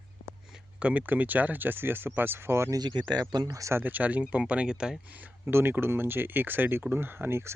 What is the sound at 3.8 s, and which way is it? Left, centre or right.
Speech, right.